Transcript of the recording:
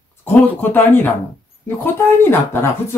固体になる。で、固体になったら、普通